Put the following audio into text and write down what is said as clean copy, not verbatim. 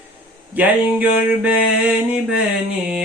Gel gör beni beni.